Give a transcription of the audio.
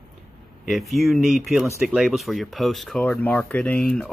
If you need peel and stick labels for your postcard marketing